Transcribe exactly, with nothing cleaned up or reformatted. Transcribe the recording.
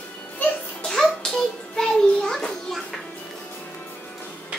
This cupcake's very yummy.